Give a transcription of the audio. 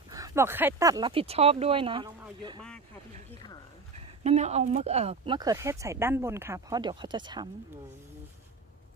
บอกใครตัดรับผิดชอบด้วยนะ น้องแมวเยอะมากค่ะพี่พิกกี้ขา น้องแมวเอามะเขือเทศใส่ด้านบนค่ะ เพราะเดี๋ยวเขาจะช้ำ